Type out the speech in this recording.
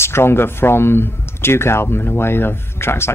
Stronger from Duke album in a way, of tracks like.